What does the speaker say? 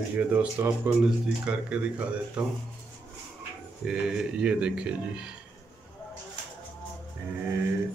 ये दोस्तों आपको नज़दीक करके दिखा देता हूँ। ये देखिए जी, ये।